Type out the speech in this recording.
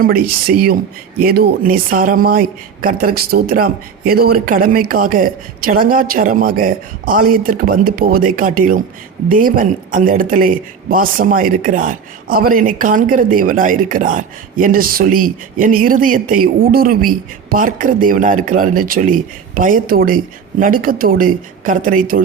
படி செய்யும். ஏதோ நிசாரமாய், கர்த்தருக்கு ஸ்தோத்திரம், ஏதோ ஒரு கடமைக்காக சடங்காச்சாரமாக ஆலயத்திற்கு வந்து போவதை காட்டிலும் தேவன் அந்த இடத்துல வாசமாயிருக்கிறார், அவர் என்னை காண்கிற தேவனாயிருக்கிறார் என்று சொல்லி, என் இருதயத்தை ஊடுருவி பார்க்கிற தேவனாக இருக்கிறார் என்று சொல்லி பயத்தோடு நடுக்கத்தோடு கர்த்தரை தொழுது.